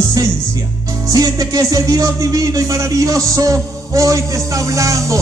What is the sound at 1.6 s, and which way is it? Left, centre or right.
A man's voice, right.